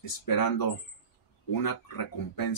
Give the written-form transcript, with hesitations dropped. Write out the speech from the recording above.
esperando una recompensa.